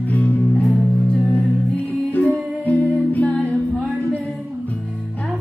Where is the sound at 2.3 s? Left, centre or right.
Right.